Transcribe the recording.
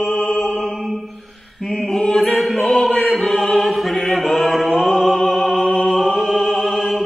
Будет Новый год хлебородом.